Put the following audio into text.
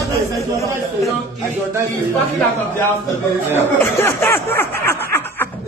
He's packing out of the house today.